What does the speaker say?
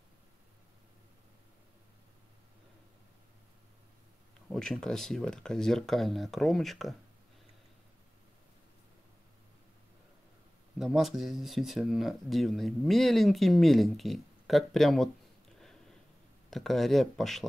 Очень красивая такая зеркальная кромочка. Дамаск здесь действительно дивный. Меленький-меленький. Как прям вот такая рябь пошла.